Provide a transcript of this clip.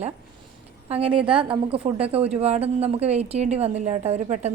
അങ്ങനെ ഇതാ നമുക്ക് ഫുഡൊക്കെ ഒരുപാടൊന്നും നമുക്ക് വെയിറ്റ് ചെയ്യേണ്ടി വന്നില്ല കേട്ടോ. അവർ പെട്ടെന്ന്.